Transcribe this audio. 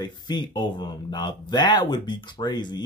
Feet over him. Now that would be crazy.